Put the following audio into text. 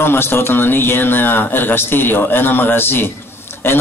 Όταν ανοίγει ένα εργαστήριο, ένα μαγαζί, ένα